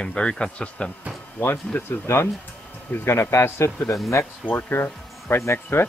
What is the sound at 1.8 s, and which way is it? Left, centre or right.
Speech, left.